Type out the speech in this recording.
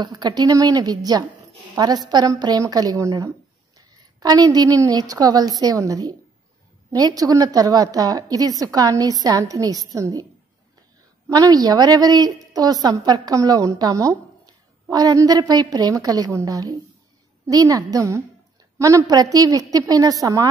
ఒక కఠినమైన విద్య, పరస్పరం ప్రేమ కలిగి ఉండడం. కానీ దీనిని నేర్చుకోవాల్సే ఉన్నది. నేర్చుకున్న తర్వాత ఇది సుఖాన్ని, శాంతిని ఇస్తుంది. మనం ఎవరెవరితో సంపర్కంలో ఉంటామో వారందరిపై ప్రేమ కలిగి ఉండాలి. దీని అర్థం మనం ప్రతి వ్యక్తిపైన సమాన